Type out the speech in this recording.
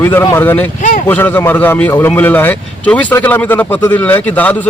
संविधान मार्गाने उपोषणाचा मार्ग आम्ही अवलंबलेला आहे. 24 तारखेला आम्ही त्यांना पत्र दिलेलं आहे की 10 दिवसात.